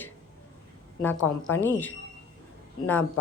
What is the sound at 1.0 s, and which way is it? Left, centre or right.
A woman's voice, centre.